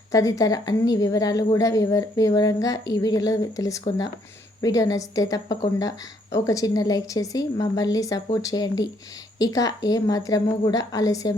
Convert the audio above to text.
తదితర అన్ని వివరాలు కూడా వివరంగా ఈ వీడియోలో తెలుసుకుందాం. వీడియో నచ్చితే తప్పకుండా ఒక చిన్న లైక్ చేసి మమ్మల్ని సపోర్ట్ చేయండి. ఇక ఏ మాత్రము కూడా ఆలస్యం.